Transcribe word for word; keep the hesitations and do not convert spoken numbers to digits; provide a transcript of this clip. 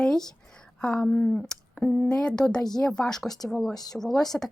Не додає важкості волоссю. Волосся.